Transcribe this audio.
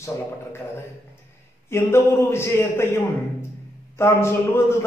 சொல்லப்பட்டிருக்கிறது. எந்த ஒரு விஷயத்தையும் தான் சொல்வது.